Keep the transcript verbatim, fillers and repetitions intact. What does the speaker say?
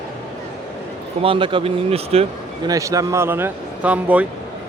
Kumanda kabininin üstü, güneşlenme alanı tam boy.